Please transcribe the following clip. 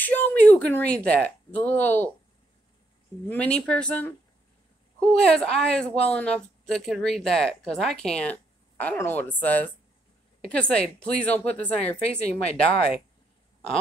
Show me who can read that. The little mini person? Who has eyes well enough that can read that? Because I can't. I don't know what it says. It could say, please don't put this on your face or you might die. I